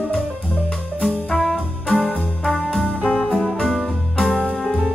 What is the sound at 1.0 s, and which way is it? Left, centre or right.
Music, centre.